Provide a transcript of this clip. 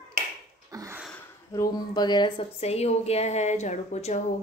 Room वगैरह सब सही हो गया है, झाड़ू पोछा हो।